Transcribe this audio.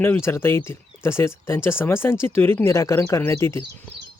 विचारता येतील, तसेच त्यांच्या समस्यांचे त्वरित निराकरण करण्यात येतील.